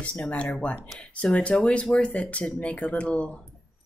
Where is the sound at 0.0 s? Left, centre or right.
Left.